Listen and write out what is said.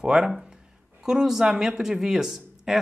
Fora. Cruzamento de vias.